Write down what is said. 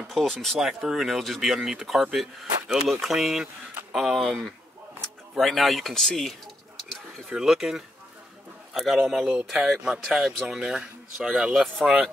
Pull some slack through and it'll just be underneath the carpet. It'll look clean. Right now you can see, if you're looking, I got all my little tabs on there. So I got left front,